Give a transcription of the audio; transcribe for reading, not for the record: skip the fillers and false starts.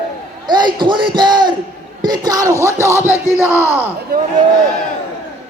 এই খুনিদের বিচার হতে হবে কিনা?